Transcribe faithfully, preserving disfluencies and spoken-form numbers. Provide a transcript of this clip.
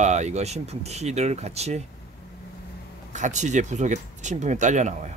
이거 신품 키를 같이 같이 이제 부속에 신품에 딸려 나와요.